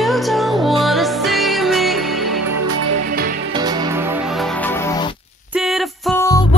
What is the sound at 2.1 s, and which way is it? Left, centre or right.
Music, right.